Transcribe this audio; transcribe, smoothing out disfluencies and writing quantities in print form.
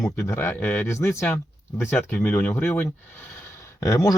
Різниця десятків мільйонів гривень. Може.